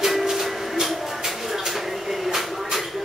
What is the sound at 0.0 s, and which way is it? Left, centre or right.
Music, centre.